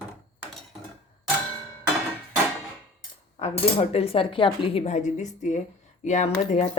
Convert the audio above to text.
अगदी हॉटेलसारखी आपली ही भाजी दिसतीये. यामध्ये आता